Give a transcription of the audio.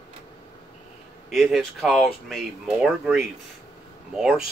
It has caused me more grief, more